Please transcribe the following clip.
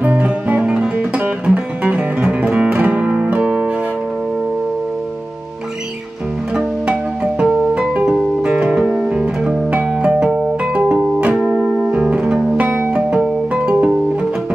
(no speech)